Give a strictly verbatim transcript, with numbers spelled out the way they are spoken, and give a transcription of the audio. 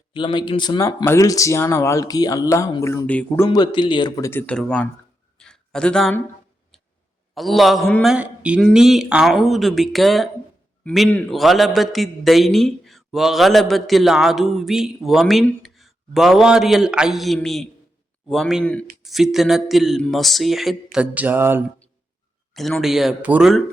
நிலைமைக்குன்னு சொன்னால் மகிழ்ச்சியான வாழ்க்கை அல்லாஹ் உங்களுடைய குடும்பத்தில் ஏற்படுத்தி தருவான். அதுதான் அல்லாஹும்ம இன்னி அஊது பிக மின் கலபத்தி தைனி வ கலபத்தில் அதுவி வமின் பவாரியல் ஐயிமி வமின் ஃபித்னத்தில் மசீஹித் தஜ்ஜால். இதனுடைய பொருள்.